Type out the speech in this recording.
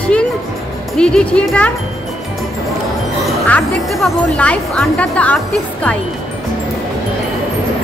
3D theatre. আর দেখতে পাবো life under the Arctic sky.